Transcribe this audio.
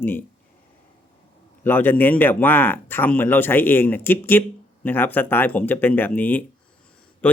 นี่ เราจะเน้นแบบว่าทำเหมือนเราใช้เองเนี่ยกิ๊บกิ๊บนะครับ สไตล์ผมจะเป็นแบบนี้